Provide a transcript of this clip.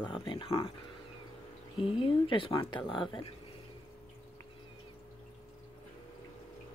Loving, huh? You just want the loving.